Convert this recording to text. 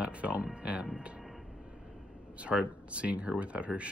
That film, and it's hard seeing her without her.